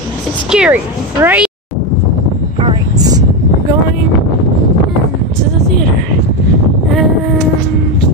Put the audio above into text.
It's scary, right? Alright, we're going into the theater. And